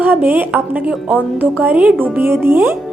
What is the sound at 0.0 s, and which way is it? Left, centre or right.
A woman's voice, right.